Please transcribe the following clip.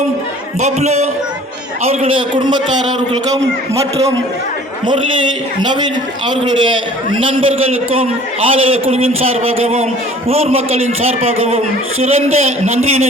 பப்ளு அவர்களுடைய குடும்பத்தார் அவர்களுக்கும் மற்றும் முரளி நவீன் அவர்களுடைய நண்பர்களுக்கும் ஆலய குழுவின் சார்பாகவும் ஊர் மக்களின் சார்பாகவும் சிறந்த நன்றியினை.